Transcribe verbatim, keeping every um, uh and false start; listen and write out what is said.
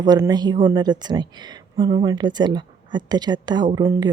आवरणंही होणारच नाही. म्हणून म्हटलं चला आत्ताच्या आत्ता आवरून घेऊ.